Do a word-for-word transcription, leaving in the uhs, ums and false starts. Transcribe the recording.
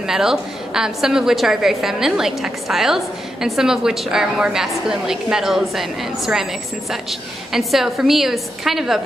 Metal, um, some of which are very feminine, like textiles, and some of which are more masculine, like metals and, and ceramics and such. And so for me, it was kind of a